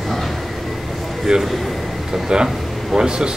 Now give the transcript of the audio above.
Ir tada poilsis.